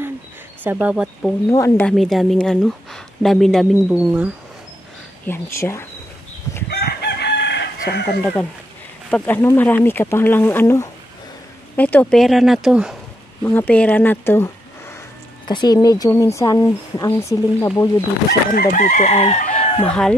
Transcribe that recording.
Sa bawat puno, ang dami-daming ano, dami-daming bunga. Yan siya. So, ang ganda. Pag ano, marami ka pang lang ano. Ito, pera na to. Mga pera na to. Kasi medyo minsan ang siling labuyo dito sa banda dito ay mahal.